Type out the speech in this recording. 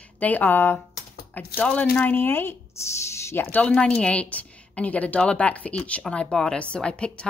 They are $1.98. Yeah, $1.98, and you get $1 back for each on Ibotta. So I picked